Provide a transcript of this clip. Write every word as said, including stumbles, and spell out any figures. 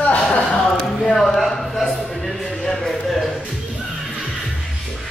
Oh no, that, that's the beginning of the end right there.